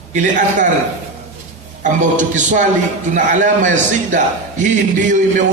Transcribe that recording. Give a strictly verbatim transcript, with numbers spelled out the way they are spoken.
Ile athari ambayo tukiswali tuna alama ya sijda, hii ndiyo ime.